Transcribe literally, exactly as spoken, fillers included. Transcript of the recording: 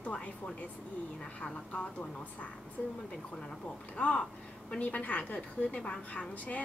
ตัว iPhone เอส อี นะคะ แล้วก็ตัว Note สาม ซึ่งมันเป็นคนละระบบ ก็มันมีปัญหาเกิดขึ้นในบางครั้ง เช่น